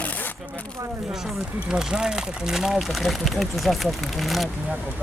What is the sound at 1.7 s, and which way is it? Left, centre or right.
Speech, centre.